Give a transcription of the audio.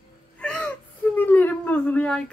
Sinirlerim bozuluyor.